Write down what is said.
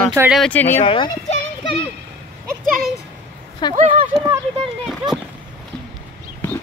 छोटे बच्चे नहीं हो। एक चैलेंज। ओए हाशिम, आप इधर लेटो।